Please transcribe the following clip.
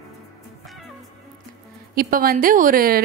இப்போ வந்து ஒரு